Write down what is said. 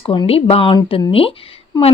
బాగుంటుంది.